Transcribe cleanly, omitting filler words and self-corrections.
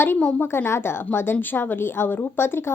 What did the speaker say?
ಮರಿಮೊಮ್ಮಗನಾದ ಮದನ್ ಶಾವಲಿ ಅವರು ಪತ್ರಿಕಾ.